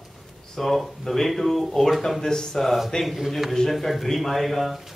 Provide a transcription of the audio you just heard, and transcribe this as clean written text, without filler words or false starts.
So the way to overcome this thing कि मुझे vision का ड्रीम आएगा।